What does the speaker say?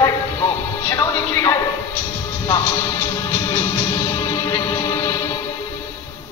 手動に切り替える。 3、2、1。